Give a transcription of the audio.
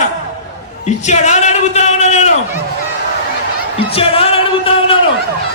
ఇచ్చాడా అని అడుగుతా ఉన్నా నేను. ఇచ్చాడా అని అడుగుతా ఉన్నాను.